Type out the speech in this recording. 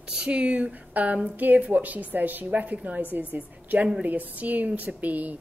To give what she says she recognises is generally assumed to be